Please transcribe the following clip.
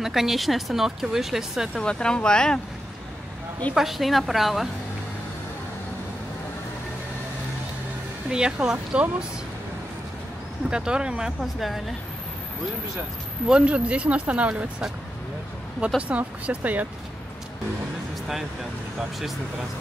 На конечной остановке вышли с этого трамвая и пошли направо. Приехал автобус, на который мы опоздали. Будем бежать? Вон же здесь он останавливается так. Нет. Вот остановка, все стоят. Он здесь встанет рядом, это общественный транспорт.